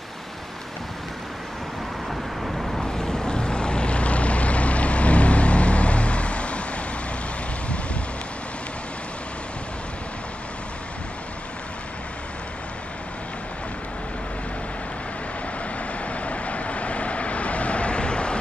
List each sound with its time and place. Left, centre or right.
2.0 s vehicle: centre
2.8 s vehicle: left
16.1 s vehicle: left